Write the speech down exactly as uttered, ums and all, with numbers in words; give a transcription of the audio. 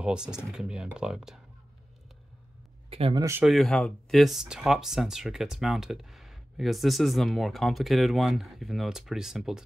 Whole system can be unplugged. Okay, I'm gonna show you how this top sensor gets mounted, because this is the more complicated one, even though it's pretty simple to